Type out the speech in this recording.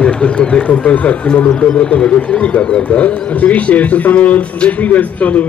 Też pewnej kompensacji momentu obrotowego silnika, prawda? Oczywiście, jest to samo ze śmigłem z przodu.